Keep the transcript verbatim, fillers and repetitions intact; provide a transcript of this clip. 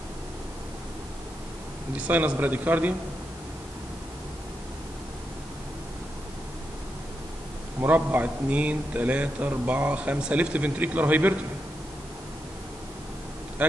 دي sinus bradycardia. مربع اتنين تلاتة أربعة خمسة left ventricular hypertrophy.